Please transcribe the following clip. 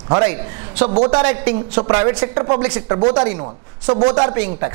Alright, so both are acting. So private sector, public sector, both are involved. So both are paying tax.